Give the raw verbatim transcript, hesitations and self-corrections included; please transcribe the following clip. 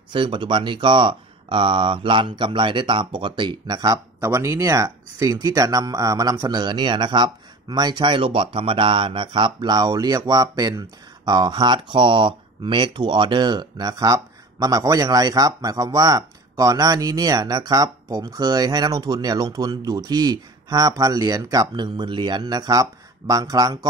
ซึ่งปัจจุบันนี้ก็ run กำไรได้ตามปกตินะครับ แต่วันนี้เนี่ยสิ่งที่จะนำมานำเสนอเนี่ยนะครับ ไม่ใช่ robot ธรรมดานะครับ เราเรียกว่าเป็น hardcore make to order นะครับมันหมายความว่าอย่างไรครับ หมายความว่าก่อนหน้านี้เนี่ยนะครับ ผมเคยให้นักลงทุนเนี่ยลงทุนอยู่ที่ ห้าพัน เหรียญกับ หมื่น เหรียญนะครับ บางครั้งก็